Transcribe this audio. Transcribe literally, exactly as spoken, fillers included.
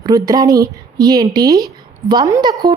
రుద్రాణి, ఏంటి వంద కోట్లు?